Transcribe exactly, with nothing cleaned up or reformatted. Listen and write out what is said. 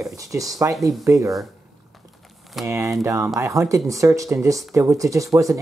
It's just slightly bigger. And um, I hunted and searched, and this there, was, there just wasn't.